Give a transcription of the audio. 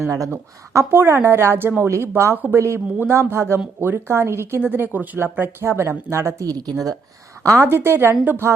നടന്നു. അപ്പോഴാണ് രാജമൗലി ബാഹുബലി മൂന്നാം ഭാഗം ഒരുക്കാനിരിക്കുന്നതിനെക്കുറിച്ചുള്ള പ്രഖ്യാപനം നടത്തിയിരിക്കുന്നത്. ആദ്യത്തെ രണ്ട്